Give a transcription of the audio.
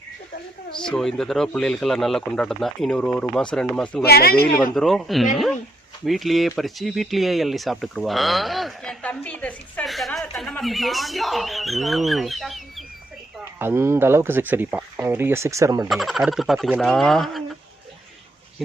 So இந்த தடவை பிள்ளைகளுக்கெல்லாம் நல்ல கொண்டாட்டம் தான். இன்னும் ஒரு மாதம் 2 மாதத்துக்கு நல்ல வெயில் வந்துடும். வீட்லேயே பறித்து வீட்லேயே இளநீ சாப்பிட்டுக்குருவாங்க. என் தம்பி இதை சிக்ஸ் அடிச்சானா தென்னை மரத்தை தாண்டி போகும். அந்த அளவுக்கு சிக்ஸ் அடிப்பான். பெரிய சிக்ஸர் மண்டையன். அடுத்து பார்த்தீங்கன்னா.